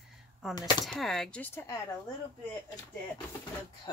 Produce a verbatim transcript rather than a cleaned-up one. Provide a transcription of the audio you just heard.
on this tag just to add a little bit of depth of color.